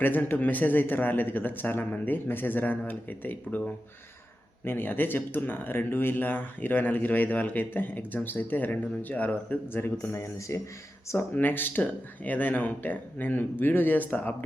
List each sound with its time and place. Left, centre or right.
0.0 s speech: left
10.1 s speech: left
11.1 s speech: left